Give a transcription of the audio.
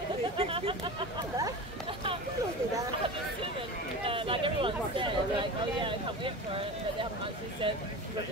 Like everyone said, like, oh yeah, I can't wait for it, but they haven't actually said.